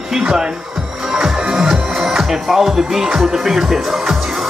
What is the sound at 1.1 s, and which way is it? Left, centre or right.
Music, centre.